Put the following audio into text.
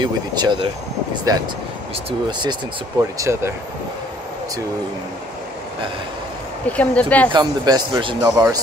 With each other is to assist and support each other to become the best version of